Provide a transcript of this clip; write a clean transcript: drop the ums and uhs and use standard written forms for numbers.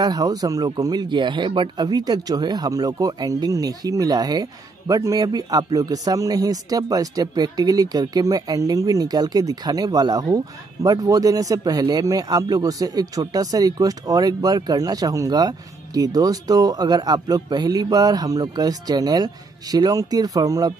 House हम लोग को मिल गया है, बट अभी तक जो है हम लोग को एंडिंग नहीं मिला है। बट मैं अभी आप लोग के सामने ही step by step practically करके मैं एंडिंग भी निकाल के दिखाने वाला हूँ। बट वो देने से पहले मैं आप लोगों से एक छोटा सा रिक्वेस्ट और एक बार करना चाहूँगा कि दोस्तों, अगर आप लोग पहली बार हम लोग का इस चैनल शिलोंग तीर फार्मूला।